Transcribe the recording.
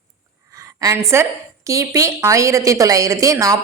Answer கிபி 1940.